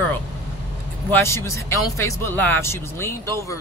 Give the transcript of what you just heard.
Girl, while she was on Facebook Live, she was leaned over.